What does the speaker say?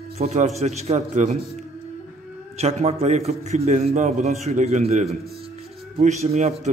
Fotoğrafçıya çıkarttıralım. Çakmakla yakıp küllerini lavabodan suyla gönderelim. Bu işlemi yaptığımız